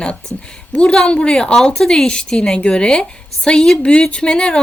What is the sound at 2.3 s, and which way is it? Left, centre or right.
Speech, centre.